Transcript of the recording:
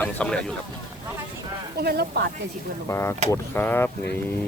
งสำเร็จอยู่ครับ ว่าแม่นเราปาดกันสิเบิด ปลากดครับนี่